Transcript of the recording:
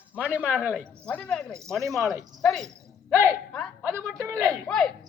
மணிமாலை. மணிமேகலை. மணிமாலை. சரி. டேய், அது மட்டுமில்லை. ஓய்.